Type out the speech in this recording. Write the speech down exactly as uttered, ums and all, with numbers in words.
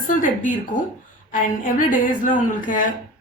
Result எப்படி இருக்கும் and எவ்வளோ டேஸில் உங்களுக்கு?